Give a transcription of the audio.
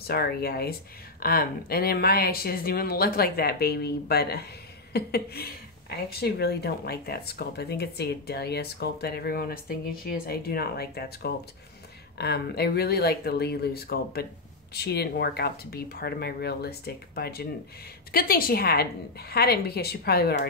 Sorry, guys. And in my eyes, she doesn't even look like that baby, but I actually really don't like that sculpt. I think it's the Adelia sculpt that everyone was thinking she is. I do not like that sculpt. I really like the Leeloo sculpt, but she didn't work out to be part of my realistic budget. And it's a good thing she hadn't, because she probably would have already